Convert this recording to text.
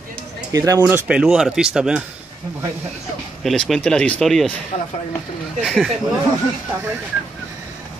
Aquí traemos unos peludos artistas, vean. Que les cuente las historias.